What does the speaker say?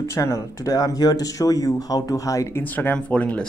Channel. Today I'm here to show you how to hide Instagram following list.